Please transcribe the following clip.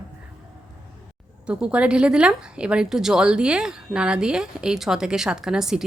তো কুকারে ঢেলে দিলাম। এবার একটু জল দিয়ে নাড়া দিয়ে এই 6 থেকে 7খানা সিটি।